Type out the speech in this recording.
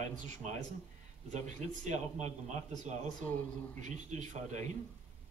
Reinzuschmeißen. Das habe ich letztes Jahr auch mal gemacht. Das war auch so Geschichte. Ich fahre dahin.